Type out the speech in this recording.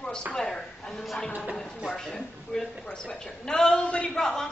For a sweater in the morning when we went to worship. We were looking for a sweatshirt. Nobody brought long